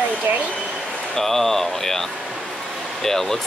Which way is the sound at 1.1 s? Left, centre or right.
Centre.